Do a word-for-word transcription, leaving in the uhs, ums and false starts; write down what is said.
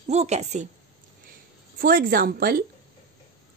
वो कैसे? For example.